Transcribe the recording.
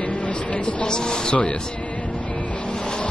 ¿Qué te pasa? Co jest?